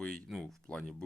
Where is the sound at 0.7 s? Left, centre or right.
Left.